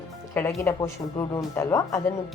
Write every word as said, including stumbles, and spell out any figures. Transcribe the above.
ಕೆಳಗಿನ ಪೋರ್ಷನ್ ಬುರುಡು ಉಂಟಲ್ವ, ಅದನ್ನು.